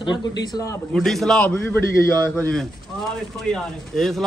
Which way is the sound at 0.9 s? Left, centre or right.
Centre.